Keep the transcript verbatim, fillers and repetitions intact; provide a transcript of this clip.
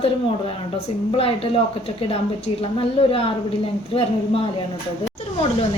ഒരു മോഡലാണ് കേട്ടോ. സിമ്പിളായിട്ട് ലോക്കറ്റൊക്കെ ഇടാൻ പറ്റിയിട്ടുള്ള നല്ലൊരു ആറ് പിടി ലെങ്ത്തിൽ വരുന്ന ഒരു മാലയാണ് കേട്ടോ ഇത്. ഒരു മോഡൽ.